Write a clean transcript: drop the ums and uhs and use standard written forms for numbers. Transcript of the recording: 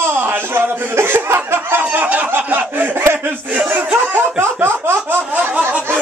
Shot up into the